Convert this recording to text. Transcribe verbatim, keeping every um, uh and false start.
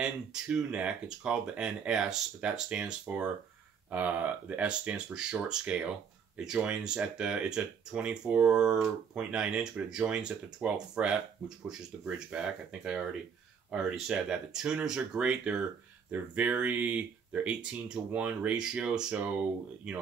N two neck. It's called the N S, but that stands for, uh, the S stands for short scale. It joins at the, it's a twenty-four point nine inch, but it joins at the twelfth fret, which pushes the bridge back. I think I already, already said that. The tuners are great. They're, they're very, they're eighteen to one ratio. So, you know,